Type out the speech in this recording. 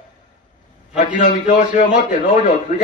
先の見通しを持って農業を続け。